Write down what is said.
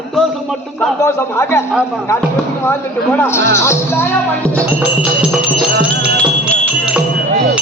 சந்தோஷம் மட்டும்தான். சந்தோஷமாக ஆமா. கடைசி வரைக்கும் வாழ்ந்துட்டு போனா அதுதான்.